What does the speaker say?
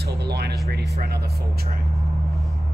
Until the line is ready for another full train.